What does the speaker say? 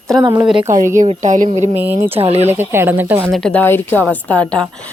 എത്ര നമ്മളിവരെ കഴുകി വിട്ടാലും ഇവർ മേഞ്ഞ് ചളിയിലൊക്കെ കിടന്നിട്ട് വന്നിട്ട് ഇതായിരിക്കും അവസ്ഥ കേട്ടോ.